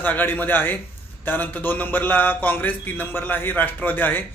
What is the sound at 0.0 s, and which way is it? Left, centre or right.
A man's voice, left.